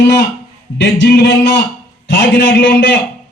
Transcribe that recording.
Dredging వలన కాకినాడలో ఉండే.